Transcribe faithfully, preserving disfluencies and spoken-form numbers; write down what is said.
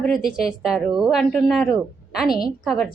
అభివృద్ధి చేస్తారు అంటున్నారు అని కబర్.